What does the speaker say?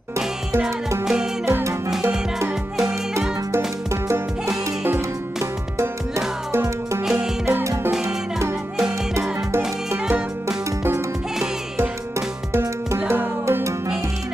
Hey na na, hey na na, hey na na, hey na. Hey. Low. Hey na na, hey na na, hey na na, hey na. Hey. Low. Hey.